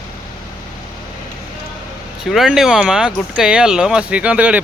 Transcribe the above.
చూడండి మామ, గుట్కా వేయాలో మా శ్రీకాంత్ గారు.